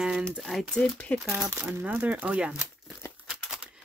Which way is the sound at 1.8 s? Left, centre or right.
Right.